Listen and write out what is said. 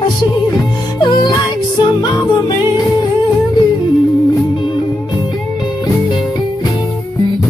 Like some other men do.